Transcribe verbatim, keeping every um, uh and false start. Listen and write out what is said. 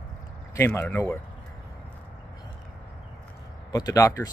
Came out of nowhere. But the doctor